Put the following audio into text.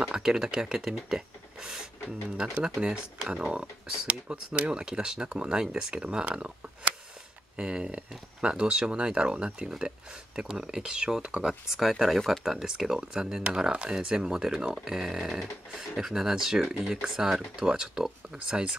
開けるだけ開けてみて、なんとなくね、水没のような気がしなくもないんですけど、まあ、どうしようもないだろうなっていうので、で、この液晶とかが使えたらよかったんですけど、残念ながら、全モデルの、F70EXR とはちょっとサイズ